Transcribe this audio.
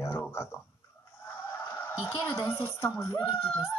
やろうかと。生ける伝説とも言うべきゲスト。